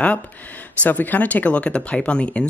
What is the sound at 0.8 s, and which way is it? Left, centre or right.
Speech, left.